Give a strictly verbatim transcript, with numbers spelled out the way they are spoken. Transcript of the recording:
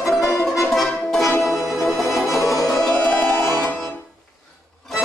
(no speech)